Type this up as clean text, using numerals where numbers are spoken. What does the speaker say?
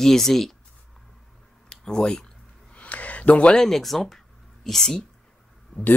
Biaisée. Vous voyez. Donc voilà un exemple ici de